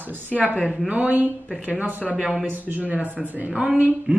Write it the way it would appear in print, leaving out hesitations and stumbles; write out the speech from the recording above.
Sia per noi, perché il nostro l'abbiamo messo giù nella stanza dei nonni.